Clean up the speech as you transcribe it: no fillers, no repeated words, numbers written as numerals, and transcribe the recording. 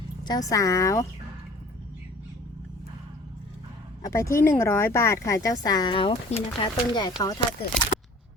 เจ้าสาว เอาไปที่100 บาทค่ะเจ้าสาวนี่นะคะ ต้นใหญ่เขาถ้าเกิด